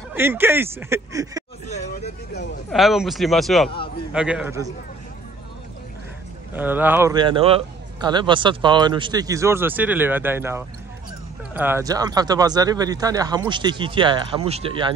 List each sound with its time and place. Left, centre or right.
0.1 s a man's voice: centre
1.7 s speech: centre
2.7 s speech: centre
6.5 s a man's voice: centre